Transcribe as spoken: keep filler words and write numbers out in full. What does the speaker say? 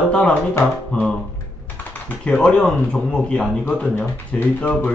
간단합니다. 어. 이렇게 어려운 종목이 아니거든요. 제이더블유.